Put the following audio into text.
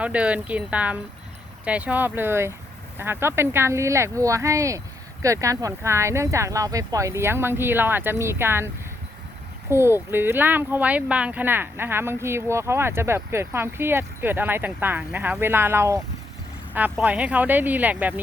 เขาเดินกินตามใจชอบเลยนะคะ ก็เป็นการ relax วัวให้เกิดการผ่อนคลาย เนื่องจากเราไปปล่อยเลี้ยง บางทีเราอาจจะมีการ ผูกหรือล่ามเขาไว้บางขณะนะคะ บางทีวัวเขาอาจจะแบบเกิดความเครียดเกิดอะไรต่างๆนะคะ เวลาเรา ปล่อยให้เขาได้ relax แบบนี้